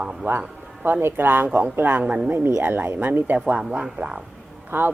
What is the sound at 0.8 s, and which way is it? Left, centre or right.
Speech, right.